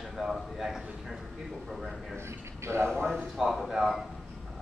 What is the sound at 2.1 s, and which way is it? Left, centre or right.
Speech, right.